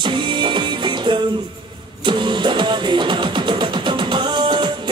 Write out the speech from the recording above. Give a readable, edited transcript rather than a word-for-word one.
Jeevitham.